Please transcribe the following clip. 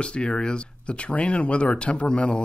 Areas, the terrain and weather are temperamental.